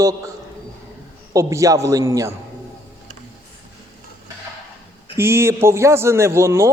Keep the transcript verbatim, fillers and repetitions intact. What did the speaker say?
Об'явлення. І пов'язане воно